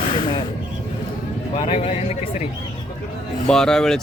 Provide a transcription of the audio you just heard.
12 वेळा हिंद केसरी. 12 वेळेस.